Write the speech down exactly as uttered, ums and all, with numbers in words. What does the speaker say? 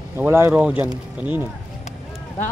Nawala yung roho dyan kanina.